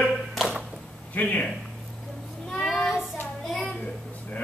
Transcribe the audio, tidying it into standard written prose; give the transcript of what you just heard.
Kenyan. Good. Go stand.